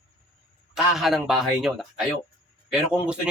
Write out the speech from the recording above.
kaha ng bahay nyo, nakatayo. Pero kung gusto nyo